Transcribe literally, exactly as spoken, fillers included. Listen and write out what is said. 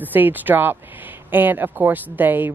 The seeds drop, and of course they